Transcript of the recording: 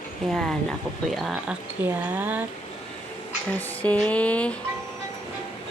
Yan, ako po'y aakyat. Kasi.